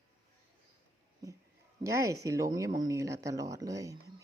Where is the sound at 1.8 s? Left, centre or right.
Centre.